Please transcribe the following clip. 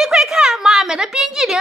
快看，妈买的冰激凌。